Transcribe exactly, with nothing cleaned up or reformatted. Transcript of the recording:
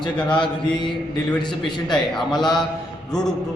आमच्या घराघरी डिलिव्हरीचं पेशंट आहे. आम्हाला रोड.